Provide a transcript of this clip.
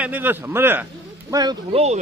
那个什么的，卖个土豆的。